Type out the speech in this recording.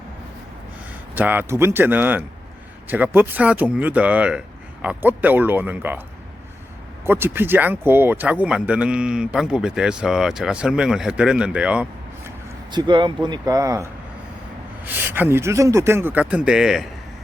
자, 두 번째는 제가 법사 종류들 꽃대 올라오는 거, 꽃이 피지 않고 자구 만드는 방법에 대해서 제가 설명을 해드렸는데요. 지금 보니까 한 2주 정도 된 것 같은데.